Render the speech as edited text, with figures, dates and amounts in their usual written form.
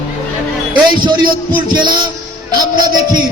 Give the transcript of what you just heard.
এই শরীয়তপুর জেলা আমরা দেখি।